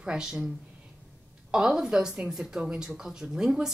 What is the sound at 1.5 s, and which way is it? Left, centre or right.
Speech, centre.